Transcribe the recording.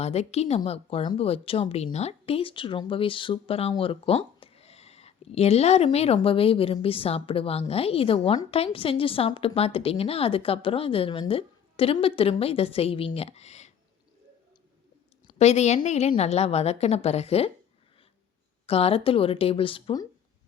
வதக்கி நம்ம குழம்பு வச்சோம் அப்படின்னா டேஸ்ட் ரொம்பவே சூப்பராகவும் இருக்கும். எல்லாருமே ரொம்பவே விரும்பி சாப்பிடுவாங்க. இதை ஒன் டைம் செஞ்சு சாப்பிட்டு பார்த்துட்டிங்கன்னா அதுக்கப்புறம் இதை வந்து திரும்ப திரும்ப இதை செய்வீங்க. இப்போ இதை எண்ணெயிலே நல்லா வதக்கின பிறகு காரத்தூள் 1 டேபிள் ஸ்பூன்,